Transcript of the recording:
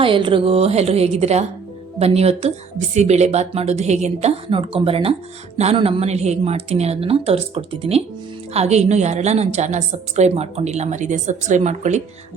ಎಲ್ರಿಗೂ, ಎಲ್ಲರೂ ಹೇಗಿದ್ದೀರಾ? ಬನ್ನಿ, ಇವತ್ತು ಬಿಸಿಬೇಳೆ ಬಾತ್ ಮಾಡೋದು ಹೇಗೆ ಅಂತ ನೋಡ್ಕೊಂಬರೋಣ. ನಾನು ನಮ್ಮನೇಲಿ ಹೇಗೆ ಮಾಡ್ತೀನಿ ಅನ್ನೋದನ್ನು ತೋರಿಸ್ಕೊಡ್ತಿದ್ದೀನಿ. ಹಾಗೆ ಇನ್ನೂ ಯಾರೆಲ್ಲ ನನ್ನ ಚಾನಲ್ ಸಬ್ಸ್ಕ್ರೈಬ್ ಮಾಡ್ಕೊಂಡಿಲ್ಲ, ಮರೀದೆ ಸಬ್ಸ್ಕ್ರೈಬ್ ಮಾಡ್ಕೊಳ್ಳಿ.